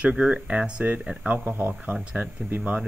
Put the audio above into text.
Sugar, acid, and alcohol content can be monitored.